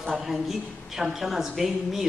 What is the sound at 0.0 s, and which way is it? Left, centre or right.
A man's voice, centre.